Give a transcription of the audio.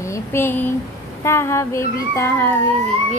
Ping Taha baby, Taha baby.